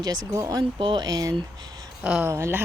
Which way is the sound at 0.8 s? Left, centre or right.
Right.